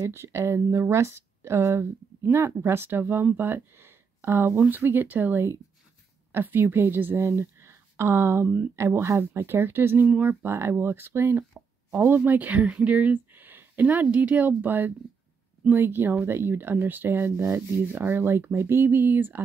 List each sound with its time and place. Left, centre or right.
0.0 s a woman's voice: right